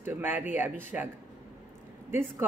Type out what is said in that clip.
To marry Abishag. This